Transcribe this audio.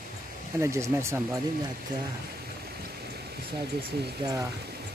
And I just met somebody that he said this is the